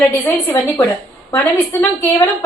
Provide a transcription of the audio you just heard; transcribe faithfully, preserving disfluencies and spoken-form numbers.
Designs ఇవన్నీ కూడా మనం ఇస్తున్నాం కేవలం.